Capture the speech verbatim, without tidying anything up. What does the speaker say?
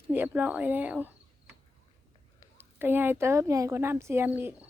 เรียบร้อยแล้ว ก็ใหญ่เติบใหญ่กว่าน้ำเสียมอีก